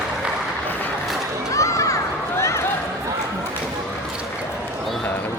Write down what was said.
ต้องหาครับ